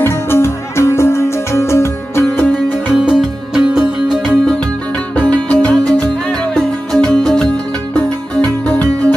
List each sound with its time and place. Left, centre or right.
0.0 s music: left
2.9 s music: centre
5.1 s music: left
7.9 s music: left